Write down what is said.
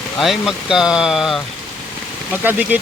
Ay magkadikit.